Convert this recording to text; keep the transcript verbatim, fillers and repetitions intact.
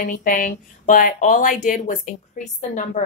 Anything, but all I did was increase the number.